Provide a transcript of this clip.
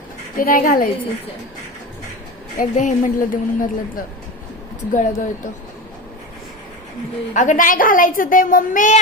ते नाही घालायचं. एकदा हे म्हटलं ते म्हणून घातलं तर गळगळतं. अगं, नाही घालायचं ते मम्मी.